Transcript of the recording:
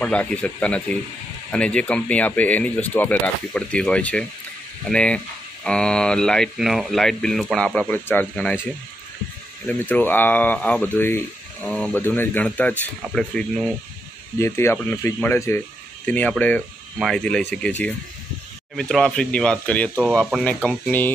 પણ રાખી શકતા નથી અને જે કંપની આપે એની જ વસ્તુ આપણે રાખવી પડતી હોય છે. અને લાઇટ બિલનું પણ આપણા પર ચાર્જ ગણાય છે. એટલે મિત્રો, આ બધુંને જ ગણતા જ આપણે ફ્રીજનું જે તે આપણને ફ્રીજ મળે છે તેની આપણે માહિતી લઈ શકીએ છીએ. મિત્રો, આ ફ્રીજની વાત કરીએ તો આપણને કંપની